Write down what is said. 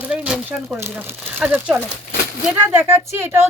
আমি মেনশন করে দিলাম। আচ্ছা চলো, যেটা দেখাচ্ছি এটা।